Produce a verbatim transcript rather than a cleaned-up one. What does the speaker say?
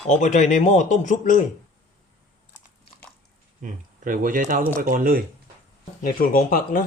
เอาไปใส่ในหม้อต้มซุปเลย อืมใส่หัวไชเท้าลงไปก่อนเลย ในส่วนของผักนะ